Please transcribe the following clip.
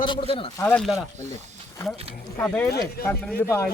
കൊടുക്കാനാണ്. അതല്ലടാ, സഭയിലെ കണ്ണനില് പാല്.